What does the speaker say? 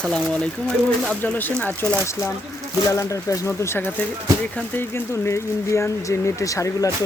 আসসালামু আলাইকুম, আমি মোহাম্মদ আফজাল হোসেন। আর চলে আসলাম বিলাল এন্টারপ্রাইজ নতুন শাখা থেকে। তো এখান থেকে কিন্তু ইন্ডিয়ান যে নেটের শাড়িগুলো।